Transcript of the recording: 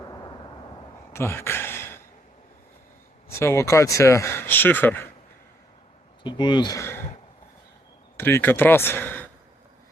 Так. Ця локація шифер. Тут буде трійка трас.